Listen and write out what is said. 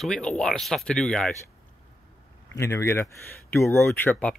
So we have a lot of stuff to do, guys. And then we gotta do a road trip up